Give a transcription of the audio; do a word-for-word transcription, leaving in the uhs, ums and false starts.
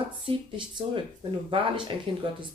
Gott zieht dich zurück, wenn du wahrlich ein Kind Gottes